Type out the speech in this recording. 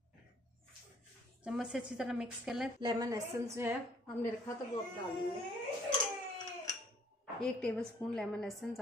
चम्मच से अच्छी तरह मिक्स कर लें। लेमन एसेंस जो है हमने रखा था वो अब डाल देंगे। 1 tablespoon lemon essence.